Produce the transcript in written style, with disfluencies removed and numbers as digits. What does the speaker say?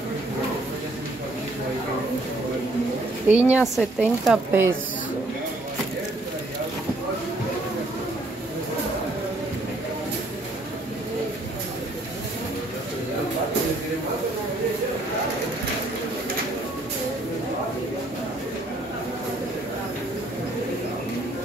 Piña 70 pesos.